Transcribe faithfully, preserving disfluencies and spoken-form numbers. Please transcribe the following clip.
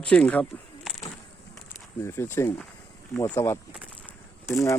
ชิ่งครับ นี่ fishing หมวดสวัสดิ์ ทีมงาน